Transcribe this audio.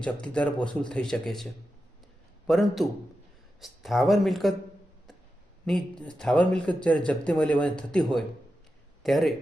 જપ્તી દ્વારા વસૂલ થઈ શકે છે. પરંતુ સ્થાવર મિલકત જ્યારે જપ્તીમાં લેવાની થતી હોય ત્યારે.